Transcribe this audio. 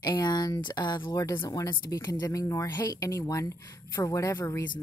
And the Lord doesn't want us to be condemning nor hate anyone for whatever reason.